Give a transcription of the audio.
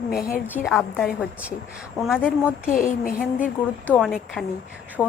মেহেরজির আবদারে হচ্ছে। ওনাদের মধ্যে এই মেহেন্দির গুরুত্ব অনেকখানি।